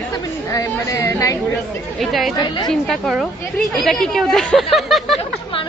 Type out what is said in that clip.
মানে নাইট। এটা এটা চিন্তা করো, এটা কি কেউ?